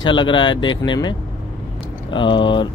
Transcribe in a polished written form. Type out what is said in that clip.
अच्छा लग रहा है देखने में। और।